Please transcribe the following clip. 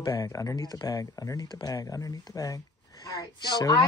Bag, underneath the bag, underneath the bag, underneath the bag. All right, so